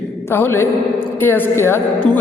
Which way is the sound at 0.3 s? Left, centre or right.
Centre.